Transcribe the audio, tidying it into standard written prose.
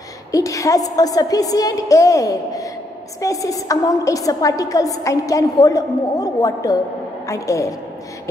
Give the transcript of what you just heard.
It has a sufficient air spaces among its particles and can hold more water and air.